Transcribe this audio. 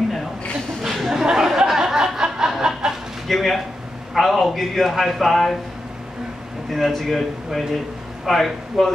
Now. I'll give you a high five. I think that's a good way to. All right. Well.